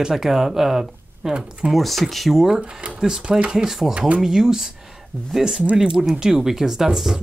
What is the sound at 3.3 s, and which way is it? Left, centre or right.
Speech, centre.